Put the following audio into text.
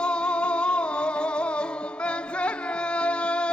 Mezere.